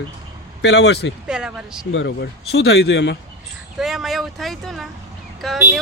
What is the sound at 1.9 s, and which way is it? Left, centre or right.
Speech, left.